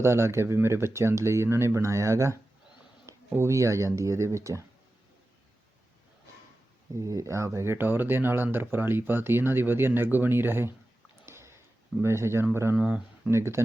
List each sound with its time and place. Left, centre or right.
0.0 s speech: right
7.0 s speech: right
11.3 s a sound: right
12.0 s speech: right
12.7 s speech: centre
13.3 s speech: right